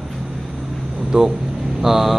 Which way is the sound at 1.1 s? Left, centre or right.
Right.